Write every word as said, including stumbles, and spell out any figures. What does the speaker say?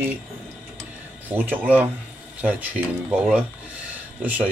腐竹啦，就係全部啦都碎。